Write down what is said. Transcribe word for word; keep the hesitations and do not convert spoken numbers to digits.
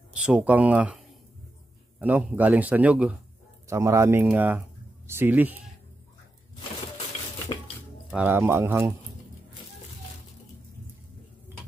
Sukang uh, ano, galing sa nyog, sa maraming uh, sili para maanghang.